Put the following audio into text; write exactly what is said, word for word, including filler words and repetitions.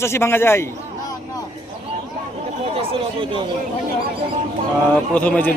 পঁচাশি ভাঙা যায়। আহ, প্রথমে যে।